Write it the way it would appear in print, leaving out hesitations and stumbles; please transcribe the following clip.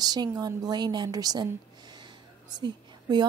On Blaine Anderson. See, we